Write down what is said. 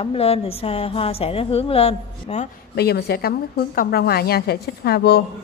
Cắm lên thì hoa sẽ nó hướng lên. Đó, bây giờ mình sẽ cắm cái hướng cong ra ngoài nha, sẽ xích hoa vô.